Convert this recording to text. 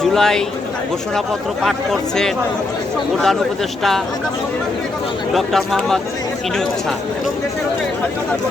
জুলাই ঘোষণাপত্র পাঠ করছেন প্রধান উপদেষ্টা ডক্টর মোহাম্মদ ইউনূস স্যার।